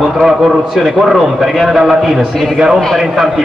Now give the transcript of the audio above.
Contro la corruzione. Corrompere viene dal latino e significa rompere in tanti